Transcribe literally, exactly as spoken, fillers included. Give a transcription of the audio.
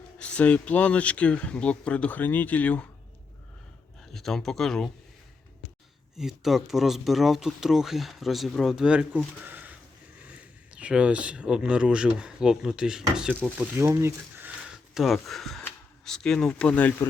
З цієї планочки блок предохранителів. І там покажу. І так, порозбирав тут трохи, розібрав дверку. Ще ось обнаружив лопнутий стеклоподъёмник. Так, скинув панель.